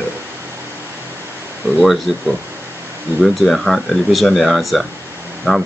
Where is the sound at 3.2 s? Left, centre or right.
Centre.